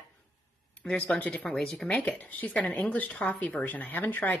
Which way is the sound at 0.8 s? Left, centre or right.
Left.